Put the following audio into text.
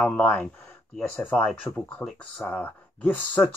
Online, the SFI Triple Clicks gift.